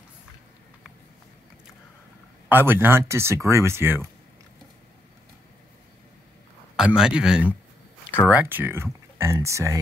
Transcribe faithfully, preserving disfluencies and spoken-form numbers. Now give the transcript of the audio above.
I would not disagree with you. I might even correct you and say,